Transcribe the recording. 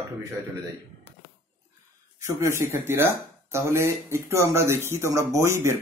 পাঠ্য বিষয়ে চলে যাই। সুপ্রিয় শিক্ষার্থীরা, তাহলে একটু আমরা দেখি, তোমরা বই বের।